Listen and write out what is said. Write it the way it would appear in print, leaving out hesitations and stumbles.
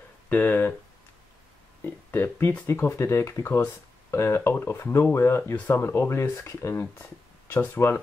The beatstick of the deck, because out of nowhere you summon Obelisk and just run